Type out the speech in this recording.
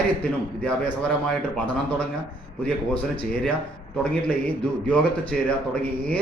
കാര്യത്തിനും വിദ്യാഭ്യാസപരമായിട്ട് പഠനം തുടങ്ങുക, പുതിയ കോഴ്സിന് ചേരുക, തുടങ്ങിയിട്ടുള്ള ഈ ഉദ്യോഗത്തിൽ ചേരുക തുടങ്ങി.